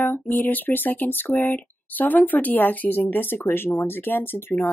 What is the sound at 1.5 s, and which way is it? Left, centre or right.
Speech, left.